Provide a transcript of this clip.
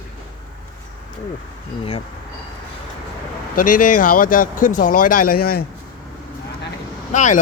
โอ้นี่ครับ ตัวนี้ได้ข่าวว่าจะขึ้น 200 ได้เลยใช่ไหม ได้เหรอ?